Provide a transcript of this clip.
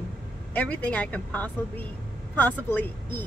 Everything I can possibly eat.